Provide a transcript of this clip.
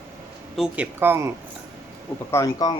ตู้เก็บกล้อง อุปกรณ์กล้อง